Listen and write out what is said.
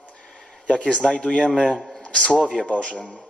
Jakie znajdujemy w Słowie Bożym.